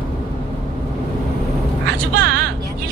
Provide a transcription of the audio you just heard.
아주방.